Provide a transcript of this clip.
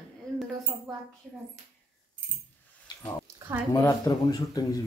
ସବୁ ଆଖି ପାଖି। ମୁଁ ରାତିରେ ପୁଣି ସୁଟିଂ ଯିବି।